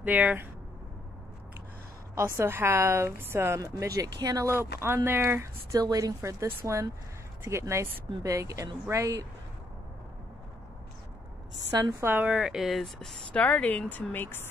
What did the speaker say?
There. Also have some midget cantaloupe on there. Still waiting for this one to get nice and big and ripe. Sunflower is starting to make